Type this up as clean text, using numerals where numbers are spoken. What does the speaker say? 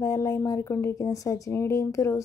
വൈറലായി മാറിക്കൊണ്ടിരിക്കുന്ന സജ്നയുടെയും ഫിറോസ്.